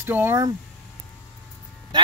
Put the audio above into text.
Storm.